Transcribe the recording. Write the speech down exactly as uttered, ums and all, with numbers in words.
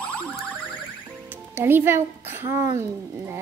Ja live'kanne.